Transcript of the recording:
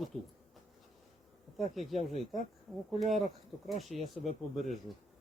А так як я вже і так в окулярах, то краще я себе побережу.